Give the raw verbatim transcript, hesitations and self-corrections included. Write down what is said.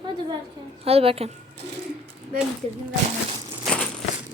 Hadi Berken. Hadi bakın. Ben bitirdim ben.